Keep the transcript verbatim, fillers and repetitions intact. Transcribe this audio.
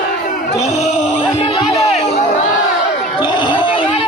జోహార్. జోహార్.